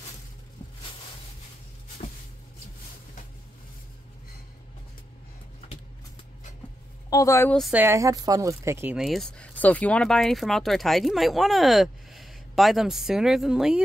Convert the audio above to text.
Although I will say I had fun with picking these. So if you want to buy any from Outdoor Tide, you might want to buy them sooner than later.